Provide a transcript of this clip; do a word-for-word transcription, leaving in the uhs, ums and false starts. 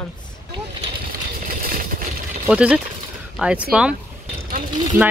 What is it? Ah, it's palm.